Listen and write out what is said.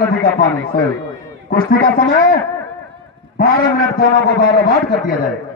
नदी का पानी, सॉरी। कुश्ती का समय 12 मिनट, दोनों को 12 बाट कर दिया जाए।